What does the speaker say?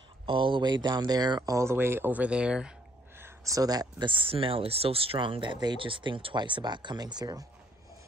All the way down there, all the way over there, so that the smell is so strong that they just think twice about coming through.